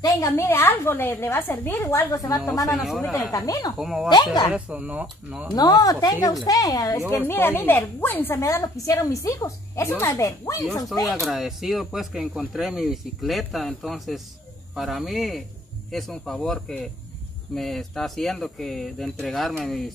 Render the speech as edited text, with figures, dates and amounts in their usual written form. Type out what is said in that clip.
Tenga, mire, algo le va a servir o algo se va a tomar una subida en el camino. ¿Cómo va a hacer eso? No, no, no, tenga usted. Es que mire, a mí vergüenza me da lo que hicieron mis hijos. Es una vergüenza. Yo estoy agradecido pues que encontré mi bicicleta, entonces para mí es un favor que me está haciendo que de entregarme mi